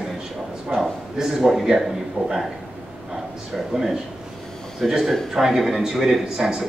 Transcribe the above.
Image up as well. This is what you get when you pull back the spherical image. So just to try and give an intuitive sense of